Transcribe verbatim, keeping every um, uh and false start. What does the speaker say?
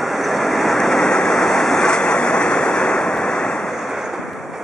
(no speech)